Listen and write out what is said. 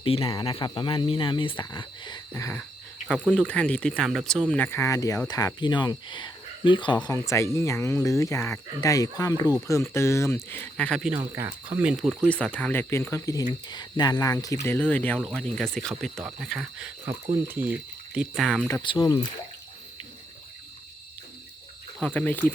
ปีหน้านะคะ ประมาณมีนาเมษานะคะ ขอบคุณทุกท่านที่ติดตามรับชมนะคะ เดี๋ยวถ้าพี่น้อง มีข้อข้องใจอีหยังหรืออยากได้ความรู้เพิ่มเติมนะคะ พี่น้องก็คอมเมนต์พูดคุยสอบถามแลกเปลี่ยนความคิดเห็นด้านล่างคลิปได้เลย เดี๋ยวออดิงก็สิเข้าไปตอบนะคะ ขอบคุณที่ติดตามรับชม พ้อกันใหม่คลิป